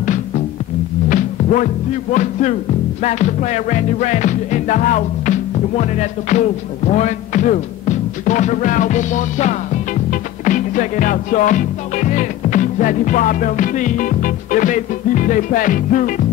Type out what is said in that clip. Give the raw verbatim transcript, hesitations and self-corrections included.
One, two, one, two. Master Plan Randy Rand, if you're in the house, you want it at the booth. One, two. We're going around one more time. Check it out, y'all. Jazzy Five M C, the amazing D J Patty Duke.